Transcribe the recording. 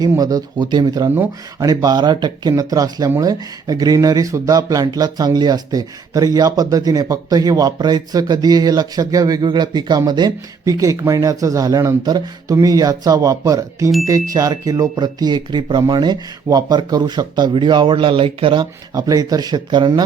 मदत होते मित्रांनो. आणि 12% नत्र असल्यामुळे ग्रीनरीसुद्धा प्लांटला चांगली असते. तर या पद्धतीने फक्त हे वापरायचं कधी हे लक्षात घ्या. वेगवेगळ्या पिकामध्ये पीक एक महिन्याचं झाल्यानंतर तुम्ही याचा वापर 3 ते 4 किलो प्रति एकरीप्रमाणे वापर करू शकता. व्हिडिओ आवडला लाईक करा, आपल्या इतर शेतकऱ्यांना.